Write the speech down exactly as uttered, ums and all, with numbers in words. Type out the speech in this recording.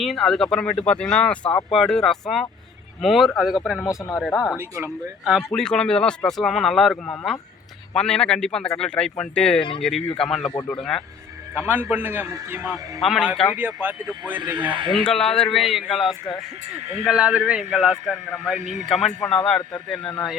மீன், அதுக்கப்புறமேட்டு பார்த்தீங்கன்னா சாப்பாடு, ரசம், மோர், அதுக்கப்புறம் என்னமோ சொன்னாரேடா, புளிக்குழம்பு. புளிக்குழம்பு, இதெல்லாம் ஸ்பெஷலாமா நல்லா இருக்குமாமா. வந்தீங்கன்னா கண்டிப்பாக அந்த கடையில் ட்ரை பண்ணிட்டு நீங்கள் ரிவ்யூ கமெண்ட்டில் போட்டு விடுங்க. கமெண்ட் பண்ணுங்க முக்கியமா. ஆமாம், நீங்கள் வீடியோ பார்த்துட்டு போயிடுறீங்க. உங்கள் ஆதரவே எங்கள் ஆஸ்கர், உங்கள் ஆதரவே எங்கள் ஆஸ்கருங்கிற மாதிரி நீங்கள் கமெண்ட் பண்ணாதான் அடுத்தடுத்து என்னென்ன.